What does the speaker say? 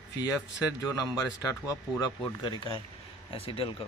PF से जो number start हुआ पूरा पोर्ट गाड़ी का है एसिडल का।